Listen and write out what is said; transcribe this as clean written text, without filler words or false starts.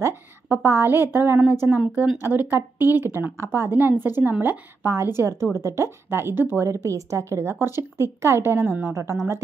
അപ്പോൾ പാല് എത്ര വേണമെന്ന് വെച്ചാൽ നമുക്ക് അതൊരു കട്ടിയിൽ കിട്ടണം. അപ്പോൾ അതിനനുസരിച്ച് നമ്മൾ പാല് ചേർത്ത് കൊടുത്തിട്ട് ദാ ഇതുപോലെ ഒരു പേസ്റ്റാക്കി എടുക്കുക. കുറച്ച് തിക്കായിട്ട് തന്നെ നിന്നോട്ടോ കേട്ടോ. നമ്മൾ.